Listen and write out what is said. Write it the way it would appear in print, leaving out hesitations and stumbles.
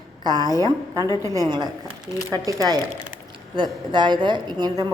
കായം കണ്ടിട്ടില്ലേ നിങ്ങൾ? ഈ കട്ടിക്കായം ഇത്, അതായത് ഇങ്ങനത്തെ.